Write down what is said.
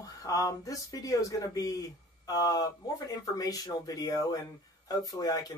This video is going to be more of an informational video, and hopefully I can